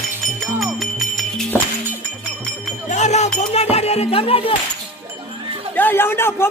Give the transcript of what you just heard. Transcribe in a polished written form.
யாரா பொம்னாட்டி கம்னாட்டி? ஏய் எவன்டா?